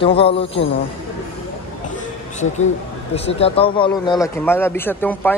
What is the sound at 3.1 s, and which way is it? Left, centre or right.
Speech, left.